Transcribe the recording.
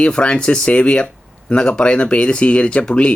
Francis Xavier എന്നൊക്കെ പറയുന്ന പേര് സ്വീകരിച്ച പുള്ളി.